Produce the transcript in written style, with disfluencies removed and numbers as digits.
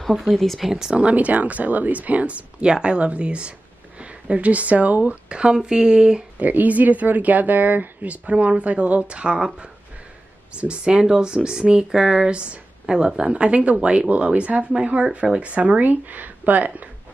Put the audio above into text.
Hopefully these pants don't let me down because I love these pants. Yeah, I love these. They're just so comfy. They're easy to throw together. You just put them on with like a little top, some sandals, some sneakers. I love them. I think the white will always have my heart for like summery, but